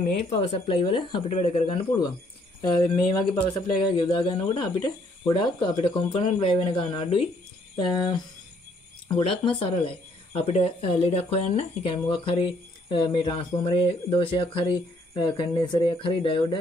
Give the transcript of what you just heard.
මේ power supply වල අපිට වැඩ කරගන්න පුළුවන්. මේ වගේ පවර් සප්ලයි එකක් යොදා ගන්නකොට අපිට ගොඩාක් අපිට කොම්පොනන්ට් වැය වෙන ගාන අඩුයි. ගොඩක්ම සරලයි. අපිට ලෙඩක් හොයන්න, ඒ කියන්නේ මොකක් හරි මේ ට්‍රාන්ස්ෆෝමරේ දෝෂයක් හරි, කන්ඩෙන්සරයක් හරි, ඩයෝඩ්.